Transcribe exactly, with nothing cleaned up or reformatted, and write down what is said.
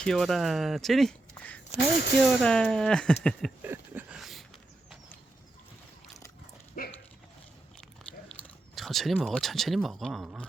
귀여워라, 제니. 아이, 귀여워라. 천천히 먹어, 천천히 먹어.